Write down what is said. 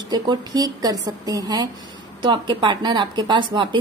को ठीक कर सकते हैं तो आपके पार्टनर आपके पास वापस।